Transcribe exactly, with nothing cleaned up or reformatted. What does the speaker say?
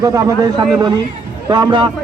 কথা আপনাদের সামনে বলি। তো আমরা।